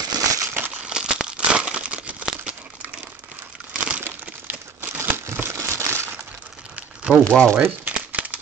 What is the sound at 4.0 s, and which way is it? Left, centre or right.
Crumpling, right.